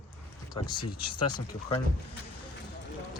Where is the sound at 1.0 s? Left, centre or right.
Left.